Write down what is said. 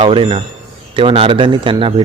आवरेना. तेव्हा नारदांनी त्यांना भेट.